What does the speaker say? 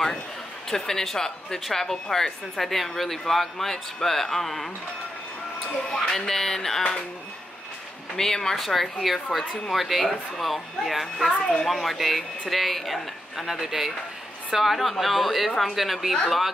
To finish up the travel part since I didn't really vlog much, but and then me and Marsha are here for 2 more days. Well, yeah, basically one more day today and another day. So I don't know if I'm gonna be vlogging.